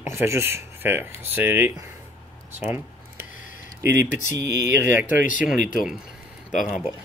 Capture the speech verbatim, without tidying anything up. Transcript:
On fait juste faire serrer ensemble. Et les petits réacteurs ici, on les tourne par en bas.